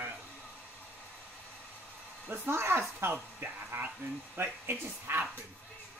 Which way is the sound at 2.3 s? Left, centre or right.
Right.